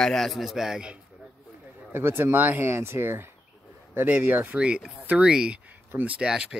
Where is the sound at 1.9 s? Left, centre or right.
Right; by 6.4 s centre.